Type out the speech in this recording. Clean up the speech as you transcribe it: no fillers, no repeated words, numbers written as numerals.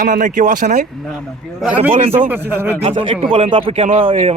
না নাই, কেউ আসে নাই? না না। এটা বলেন তো, আচ্ছা, একটু বলেন তো আপনি কেন?